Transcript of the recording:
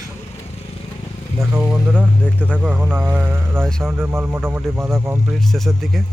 দেখাবো বন্ধুরা, দেখতে থাকো। এখন রায় সাউন্ডের মাল মোটামুটি বাঁধা কমপ্লিট, শেষের দিকে।